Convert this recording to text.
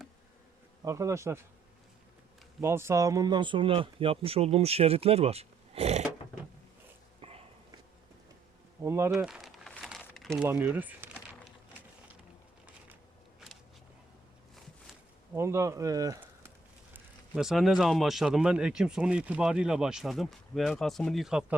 Arkadaşlar, bal sağımından sonra yapmış olduğumuz şeritler var. Onları kullanıyoruz. Onda mesela ne zaman başladım ben? Ekim sonu itibariyle başladım veya Kasım'ın ilk hafta.